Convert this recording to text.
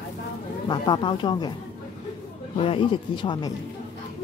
嗱，八包裝嘅，佢啊呢隻紫菜味。